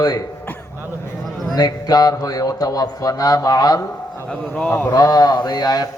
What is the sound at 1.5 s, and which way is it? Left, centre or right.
A man's voice, left.